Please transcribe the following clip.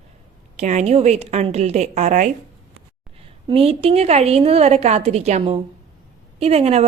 Can you wait until they arrive? Meeting കഴിയുന്നത് വരെ കാത്തിരിക്കാമോ? ഇതെങ്ങനെ?